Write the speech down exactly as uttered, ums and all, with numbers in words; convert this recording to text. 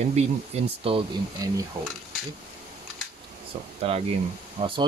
Can be installed in any hole. Okay? So, tara game. Uh, so